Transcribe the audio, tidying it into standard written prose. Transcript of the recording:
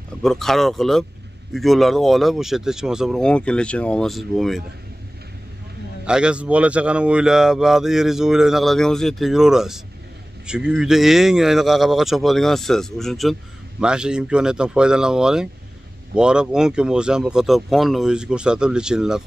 Bir qaror qilib, ukollarni olib, o'sha yerda hech bo'lmasa bir 10 kun лечение olmasangiz bo'lmaydi. Agar siz bola chaqani o'ylab, ba'zi eringizni o'ylab anaqa qiladigan bo'lsangiz, ertaga yuraverasiz. Chunki uyda eng anaqa aqabaqa chopadigan siz. O'shuning uchun mana shu imkoniyatdan foydalanib oling. Borib 10 kun bo'lsa ham bir qator ponni o'zingizni ko'rsatib, лечение lar.